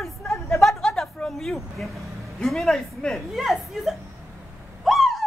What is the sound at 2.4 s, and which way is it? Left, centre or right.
Speech, centre.